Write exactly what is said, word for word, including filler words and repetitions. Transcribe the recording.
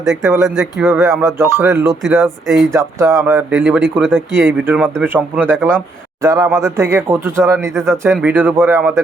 দেখতে পেলেন যে কিভাবে আমরা যশোরের লতিরাজ এই যাত্রা আমরা ডেলিভারি করে থাকি, এই ভিডিওর মাধ্যমে সম্পূর্ণ দেখালাম। যারা আমাদের থেকে কচু চারা নিতে চাচ্ছেন, ভিডিওর উপরে আমাদের।